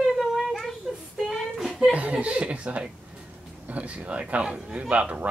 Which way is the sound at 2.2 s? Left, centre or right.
Right.